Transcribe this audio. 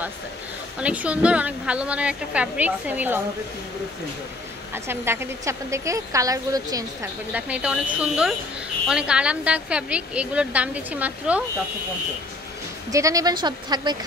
আছে। অনেক সুন্দর, অনেক ভালো মানের একটা fabric, semi long. আচ্ছা, আমি দেখা দিচ্ছি আপনাদেরকে, কালারগুলো চেঞ্জ থাকবে। দেখেন, এটা অনেক সুন্দর, অনেক আরামদায়ক ফ্যাব্রিক। এগুলোর দাম দিচ্ছি মাত্র 450। যেটা নেবেন সব থাকবে।